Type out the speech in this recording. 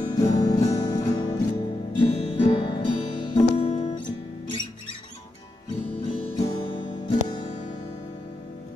(no speech)